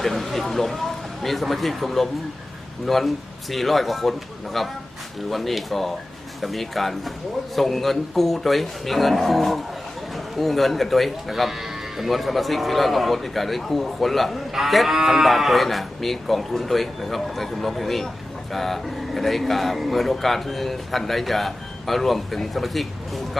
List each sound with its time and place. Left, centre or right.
0.0 s speech: centre